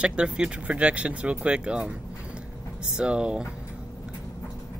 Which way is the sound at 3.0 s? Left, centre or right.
Centre.